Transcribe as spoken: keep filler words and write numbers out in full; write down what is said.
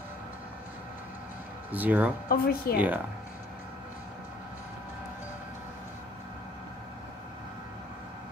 Zero. Over here. Yeah.